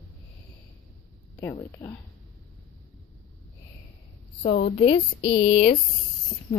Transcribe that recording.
There we go. So this is,